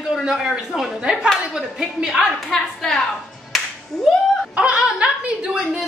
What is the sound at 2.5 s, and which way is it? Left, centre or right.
Speech, centre.